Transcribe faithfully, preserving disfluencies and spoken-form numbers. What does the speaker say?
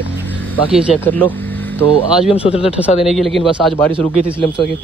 बाकी ये चेक कर लो। तो आज भी हम सोच रहे थे ठसा देने की, लेकिन बस आज बारिश रुक गई थी, इसलिए हम सोचे।